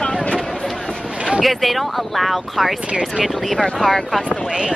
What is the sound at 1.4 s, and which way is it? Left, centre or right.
Speech, centre.